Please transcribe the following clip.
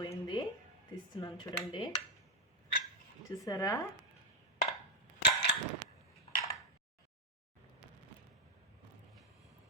పోయింది, తీస్తున్నాను చూడండి. చూసారా?